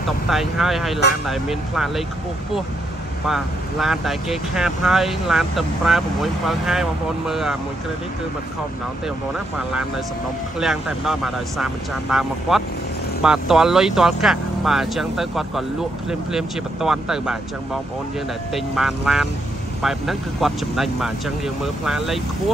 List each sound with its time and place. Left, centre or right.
0.3 s speech: centre
3.3 s speech: centre
10.6 s speech: centre
18.5 s speech: centre